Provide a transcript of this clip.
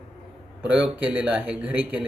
प्रयोग केलेला आहे, घरी केले.